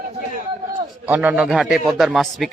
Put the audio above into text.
অন্যান্য ঘাটে পদ্মার মাছ বিক্রি।